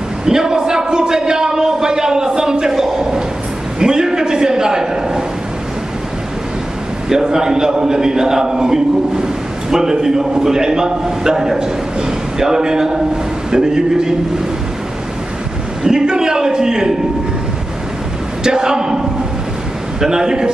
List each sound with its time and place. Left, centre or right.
0.2 s a sound: right
7.1 s a man's voice: centre
15.8 s a man's voice: right
18.4 s a man's voice: right
20.0 s a man's voice: right